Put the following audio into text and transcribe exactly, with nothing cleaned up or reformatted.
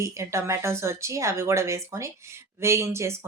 Tomatoes వచ్చి అవి కూడా వేసుకొని వేగించేసుకొని.